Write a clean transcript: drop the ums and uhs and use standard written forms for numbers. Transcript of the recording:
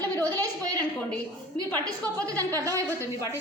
మీరు వదిలేసిపోయారు అనుకోండి, మీరు పట్టించుకోకపోతే దానికి అర్థమైపోతుంది. మీరు.